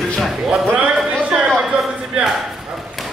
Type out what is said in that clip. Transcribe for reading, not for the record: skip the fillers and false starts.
Вот правое плечо пойдет на тебя.